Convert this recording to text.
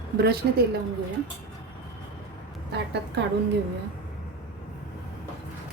ब्रशने तेल लावून घेऊया. ताटात काढून घेऊया.